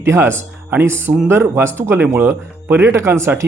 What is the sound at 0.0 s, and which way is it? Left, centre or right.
Speech, right.